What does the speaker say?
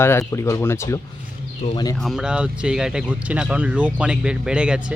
আর পরিকল্পনা ছিল। তো মানে আমরা হচ্ছে এই গাড়িটায় ঘুরছি না, কারণ লোক অনেক বেড়ে গেছে।